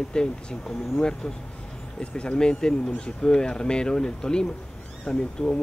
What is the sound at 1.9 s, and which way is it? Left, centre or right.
Speech, centre.